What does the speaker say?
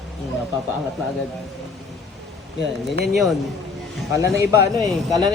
Napapaangat na agad. Yan, ganyan yun. Kala na iba ano eh. Kala.